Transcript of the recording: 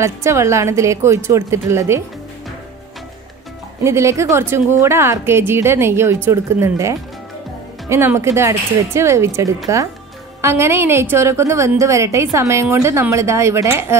തിളച്ച വെള്ളമാണ് ഇതിലേക്ക് ഒഴിച്ചു കൊടുത്തിട്ടുള്ളത്. ഇനി ഇതിലേക്ക് കുറച്ചും കൂടെ RKGയുടെ നെയ്യ് ഒഴിച്ചു കൊടുക്കുന്നുണ്ട്. ഇനി നമുക്കിത് അടച്ചു വെച്ച് വേവിച്ചെടുക്കുക. അങ്ങനെ ഈ നെയ്ച്ചോറൊക്കെ ഒന്ന് വെന്ത് വരട്ടെ. ഈ സമയം കൊണ്ട് നമ്മളിതാ ഇവിടെ